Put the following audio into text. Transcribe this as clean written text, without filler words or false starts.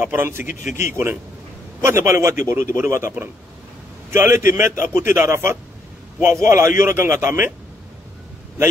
Apprendre ce qu'il connaît. Pourquoi tu n'es pas allé voir Debordo? Debordo va t'apprendre. Tu allais te mettre à côté d'Arafat pour avoir la Yorogang à ta main. La